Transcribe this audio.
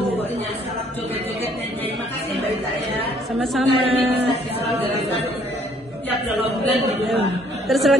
Pokoknya joget-joget nyanyi. Makasih Mbak Ita ya. Sama-sama. Ini bisa diselenggarakan tiap berapa bulan gitu. Terserah.